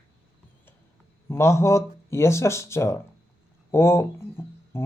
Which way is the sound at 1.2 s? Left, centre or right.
Centre.